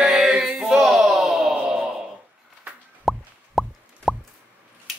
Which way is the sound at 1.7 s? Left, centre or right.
Centre.